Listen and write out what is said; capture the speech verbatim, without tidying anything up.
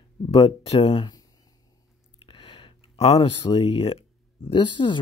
But uh, honestly, this is